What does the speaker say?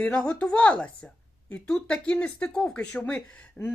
Готувалася. І тут такі нестиковки, що ми.